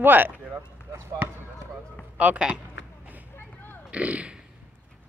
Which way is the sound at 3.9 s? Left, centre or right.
Right.